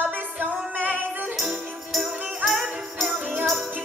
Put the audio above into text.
Is so amazing. You fill me up, you fill me up. You